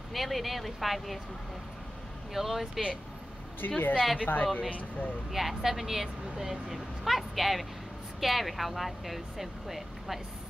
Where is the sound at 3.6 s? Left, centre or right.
Left.